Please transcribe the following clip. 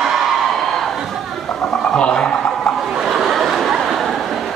พอไหม